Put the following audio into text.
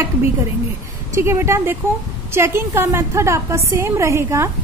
भी करेंगे। ठीक है बेटा, देखो चेकिंग का मेथड आपका सेम रहेगा।